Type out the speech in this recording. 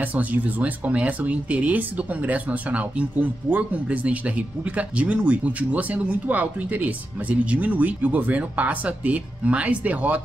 As divisões começam e o interesse do Congresso Nacional em compor com o presidente da República diminui. Continua sendo muito alto o interesse, mas ele diminui e o governo passa a ter mais derrotas.